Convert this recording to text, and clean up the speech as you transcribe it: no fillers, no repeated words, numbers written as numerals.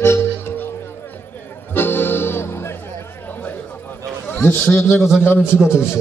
Jeszcze jednego zagramy, przygotuj się.